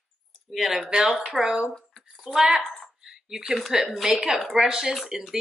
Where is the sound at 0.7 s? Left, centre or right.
Centre.